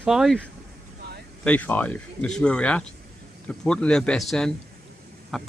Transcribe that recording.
Five? Day 5. This is where we're at. The Port de Bessin at